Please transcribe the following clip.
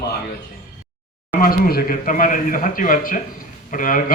આવ્યો છે. આમાં શું છે કે તમારે એ સાચી વાત છે, પણ.